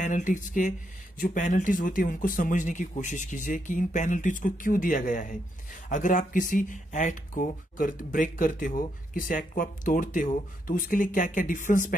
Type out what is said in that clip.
Penalties के जो penalties होती है उनको समझने की कोशिश कीजिए कि इन पेनल्टीज को क्यों दिया गया है। अगर आप किसी एक्ट को ब्रेक करते हो, किसी एक्ट को आप तोड़ते हो, तो उसके लिए क्या क्या डिफरेंस।